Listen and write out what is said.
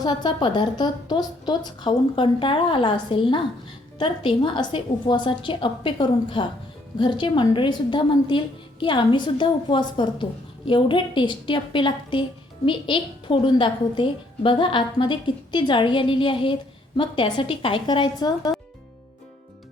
उपवासाचा पदार्थ तोच तोच खाऊन कंटाळा आला असेल ना, तर तेव्हा असे उपवासाचे अप्पे करून खा. घरचे मंडळीसुद्धा म्हणतील की आम्हीसुद्धा उपवास करतो, एवढे टेस्टी अप्पे लागते. मी एक फोडून दाखवते, बघा आतमध्ये किती जाळी आलेली आहेत. मग त्यासाठी काय करायचं?